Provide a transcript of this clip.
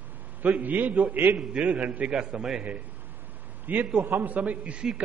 तो ये जो 1-1.5 घंटे का समय है, ये तो हम समय इसी।